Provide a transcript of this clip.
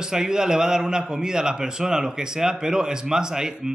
Nuestra ayuda le va a dar una comida a la persona, lo que sea, pero es más